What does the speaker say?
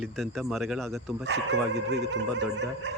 ಇದ್ದಂಥ ಮರಗಳು ಆಗ ತುಂಬ ಚಿಕ್ಕವಾಗಿದ್ವು, ಈಗ ತುಂಬ ದೊಡ್ಡ.